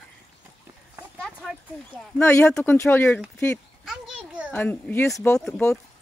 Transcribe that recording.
That's hard to get. No, you have to control your feet and use both.